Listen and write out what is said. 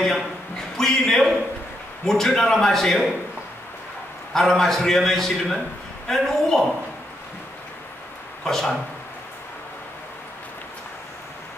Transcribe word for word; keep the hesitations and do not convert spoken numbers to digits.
Yang puineu mutun aramaseu aramas riamen silman en uang kosan.